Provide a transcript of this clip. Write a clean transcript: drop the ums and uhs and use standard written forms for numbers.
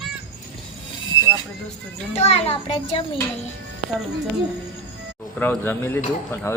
તો આપણે દોસ્તો જમી તો હાલો આપણે જમી લઈએ. ચાલો જમી લઈએ. છોકરાઓ જમી લીધું, પણ હવે.